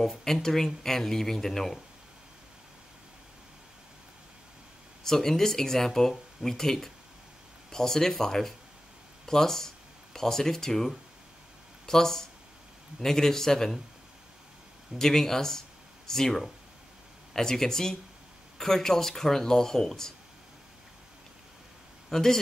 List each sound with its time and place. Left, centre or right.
0.2 s speech: centre
5.0 s speech: centre
15.0 s speech: centre
22.1 s speech: centre